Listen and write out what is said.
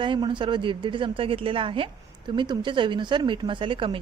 आहे म्हणून सर्व 1.5-1.5 चमचा घेतलेला आहे. तुम्ही तुमच्या चवीनुसार मीठ मसाले कमी.